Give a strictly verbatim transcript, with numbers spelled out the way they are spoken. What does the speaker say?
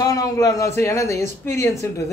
ஆனவங்களாக இருந்தாலும் சரி, ஏன்னா இந்த எக்ஸ்பீரியன்ஸுன்றது.